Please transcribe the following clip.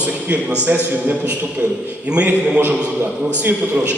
Сих пір на сесію не поступили. І ми їх не можемо задати. Олексію Петровичу,